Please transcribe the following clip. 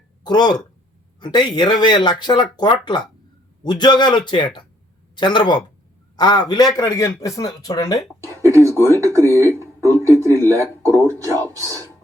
Crore అంటే 20 లక్షల కోట్ల ఉద్యోగాలు వచ్చాయట చంద్రబాబు. ఆ విలేకరు అడిగిన ప్రశ్న చూడండి. It is going to create 23 lakh crore jobs.